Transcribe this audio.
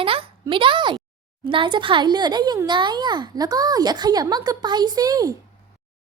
นะ ไม่ได้ นายจะพายเรือได้ยังไงอะแล้วก็อย่าขยับมากเกินไปสิ